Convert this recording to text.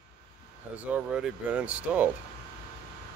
has already been installed.